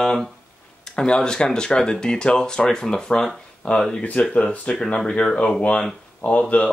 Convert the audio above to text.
I mean, I'll just kind of describe the detail starting from the front. You can see like the sticker number here, 01. All the